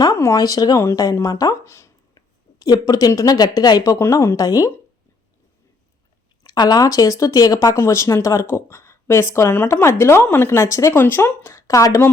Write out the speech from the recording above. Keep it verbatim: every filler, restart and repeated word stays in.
మాయిశ్చర్గా ఉంటాయి అన్నమాట. ఎప్పుడు తింటున్నా గట్టిగా అయిపోకుండా ఉంటాయి. అలా చేస్తూ తీగపాకం వచ్చినంత వరకు వేసుకోవాలన్నమాట. మధ్యలో మనకు నచ్చితే కొంచెం కార్డమం.